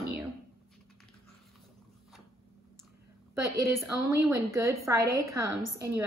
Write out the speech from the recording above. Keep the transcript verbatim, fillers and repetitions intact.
You. But it is only when Good Friday comes and you